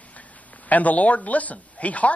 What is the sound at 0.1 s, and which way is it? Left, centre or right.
Speech, left.